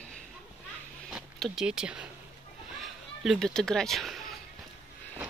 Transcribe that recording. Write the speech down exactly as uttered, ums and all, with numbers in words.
Тут дети любят играть.